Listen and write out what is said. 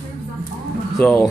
So.